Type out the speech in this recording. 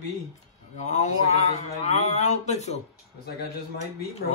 Be. I don't think so. Looks like I just might be, bro.